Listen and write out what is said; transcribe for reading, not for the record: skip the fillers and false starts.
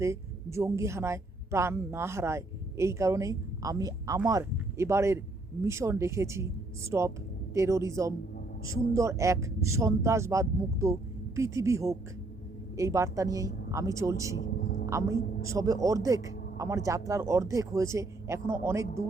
জঙ্গি হানায় প্রাণ না হারায়। এই কারণেই আমি আমার এবারের মিশন রেখেছি স্টপ টেরোরিজম। সুন্দর এক সন্ত্রাসবাদ মুক্ত পৃথিবী হোক, এই বার্তা নিয়েই আমি চলছি। আমি সবে অর্ধেক, আমার যাত্রার অর্ধেক হয়েছে, এখনও অনেক দূর।